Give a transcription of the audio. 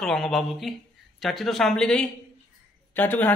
करवाऊंगा बाबू की। चाची तो शामली गई, चाची को यहाँ।